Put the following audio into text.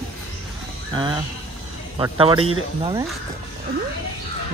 വട്ടവടയിൽ എന്താണ്?